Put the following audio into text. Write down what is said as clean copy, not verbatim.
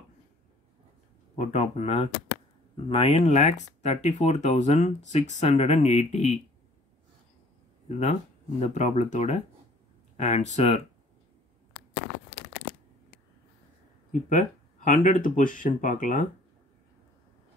போட்டோம் அப்படின்னா 9,34,680. இதுதான் இந்த ப்ராப்ளத்தோட ஆன்சர். இப்போ 100th position பார்க்கலாம்.